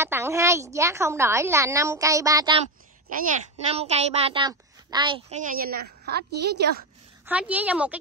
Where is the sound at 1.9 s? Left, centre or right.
Right.